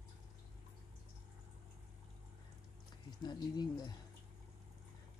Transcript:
He's not eating the.